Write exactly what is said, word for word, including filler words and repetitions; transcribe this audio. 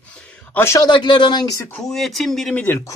Aşağıdakilerden hangisi kuvvetin birimidir?